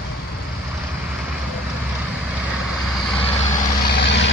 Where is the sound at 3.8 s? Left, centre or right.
Left.